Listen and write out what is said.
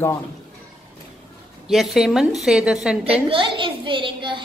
Gone. Yes, Ayman, say the sentence. The girl is wearing a